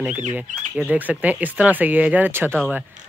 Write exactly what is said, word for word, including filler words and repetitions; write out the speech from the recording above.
के लिए। ये देख सकते हैं इस तरह से ये जो छता हुआ है।